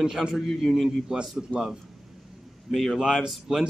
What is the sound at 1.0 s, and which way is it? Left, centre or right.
Speech, centre.